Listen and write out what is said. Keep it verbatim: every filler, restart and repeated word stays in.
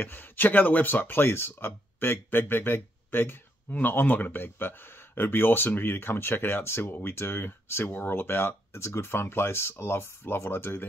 Check out the website, please. I beg, beg, beg, beg, beg. No, I'm not gonna beg, but it would be awesome for you to come and check it out, see what we do, see what we're all about. It's a good, fun place. I love, love what I do there.